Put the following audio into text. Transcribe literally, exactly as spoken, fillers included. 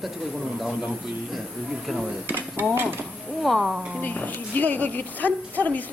찍어 이거는 나온다. 네, 여기 이렇게 나와야 돼. 어. 우와. 근데 이- 네가 이거 이게 산처럼 있을.